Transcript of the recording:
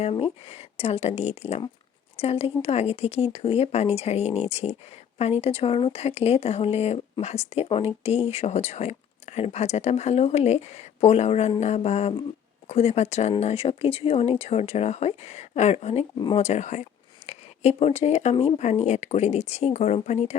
আমি চালটা দিয়ে দিলাম। চালটা কিন্তু আগে থেকেই ধুয়ে পানি ঝারিয়ে নিয়েছি। পানিটা ঝরানো থাকলে তাহলে ভাজতে অনেকটাই সহজ হয়। আর ভাজাটা ভালো হলে পোলাও রান্না বা খুদে ভাত রান্না সব কিছুই অনেক ঝরঝরা হয় আর অনেক মজার হয়। এই পর্যায়ে আমি পানি অ্যাড করে দিচ্ছি। গরম পানিটা।